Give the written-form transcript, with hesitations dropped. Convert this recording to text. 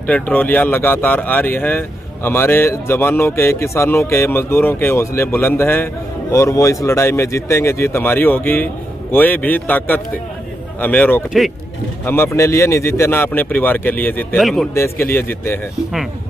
ट्रॉलियां लगातार आ रही हैं। हमारे जवानों के, किसानों के, मजदूरों के हौसले बुलंद हैं और वो इस लड़ाई में जीतेंगे, जीत हमारी होगी। कोई भी ताकत हमें रोक, ठीक, हम अपने लिए नहीं जीते ना अपने परिवार के लिए जीते, हम देश के लिए जीते हैं।